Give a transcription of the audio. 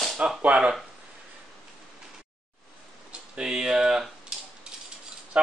Đó, qua rồi. Thì sau.